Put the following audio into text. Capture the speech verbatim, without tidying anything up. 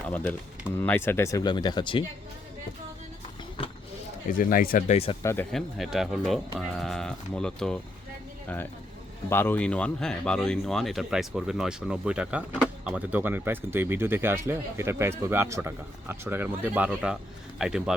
আমাদের নাইসার ডাইসারগুলো আমি দেখাচ্ছি। এই যে নাইসার ডাইসারটা দেখেন, এটা হলো মূলত বারো ইন ওয়ান। হ্যাঁ, বারো ইন ওয়ান, এটার প্রাইস পড়বে নয়শো নব্বই টাকা আমাদের দোকানের প্রাইস, কিন্তু এই ভিডিও দেখে আসলে এটার প্রাইস পড়বে আটশো টাকা। আটশো টাকার মধ্যে বারোটা আইটেম পাবেন।